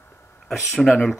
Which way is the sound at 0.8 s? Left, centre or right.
Centre.